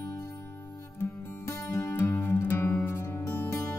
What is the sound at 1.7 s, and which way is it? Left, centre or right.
Music, left.